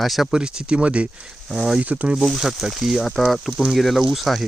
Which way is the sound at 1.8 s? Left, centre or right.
Right.